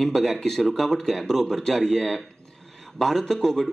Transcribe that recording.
बगैर किसे रुकावट गै बरोबर जारी ऐ। भारत कोविड।